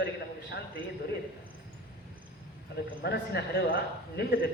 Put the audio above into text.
ನಮಗೆ ಶಾಂತಿ ದೊರೆಯುವುದಿಲ್ಲ. ಅದಕ್ಕೆ ಮನಸ್ಸಿನ ಹರಿವ ನಿಲ್ಲಬೇಕು.